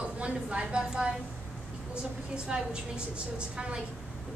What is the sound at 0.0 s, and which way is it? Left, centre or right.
A woman's voice, right.